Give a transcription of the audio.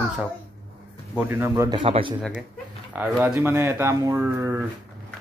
চাওক, বহুত দিনৰ মূৰত দেখা পাইছে চাগে। আৰু আজি মানে এটা মোৰ।